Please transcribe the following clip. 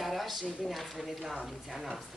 Seara și bine ați venit la audiția noastră.